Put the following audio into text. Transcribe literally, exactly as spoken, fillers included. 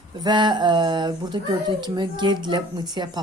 Və ə, burada gördüyün kimi gel для мытья.